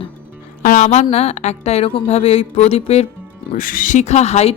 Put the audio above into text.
আর আমার না একটা এরকমভাবে ওই প্রদীপের শিখা হাইট।